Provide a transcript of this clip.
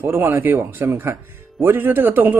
头的话呢，可以往下面看。我就觉得这个动作。